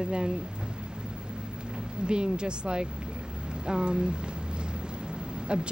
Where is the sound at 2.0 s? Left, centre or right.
Right.